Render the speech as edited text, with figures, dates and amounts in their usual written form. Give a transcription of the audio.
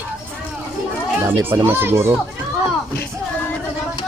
Dami pa naman siguro.